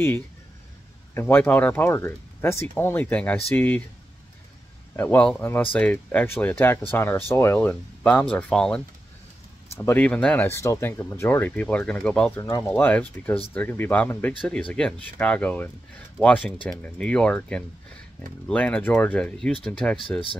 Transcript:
And wipe out our power grid. That's the only thing I see. Well, unless they actually attack us on our soil and bombs are falling. But even then, I still think the majority of people are going to go about their normal lives because they're going to be bombing big cities again. Chicago and Washington and New York and Atlanta, Georgia, Houston, Texas.